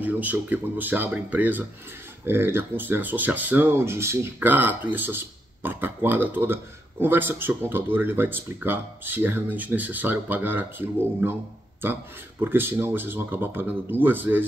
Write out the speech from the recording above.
De não sei o que, quando você abre empresa, de associação, de sindicato e essas pataquada toda. Conversa com o seu contador, ele vai te explicar se é realmente necessário pagar aquilo ou não, tá? Porque senão vocês vão acabar pagando duas vezes.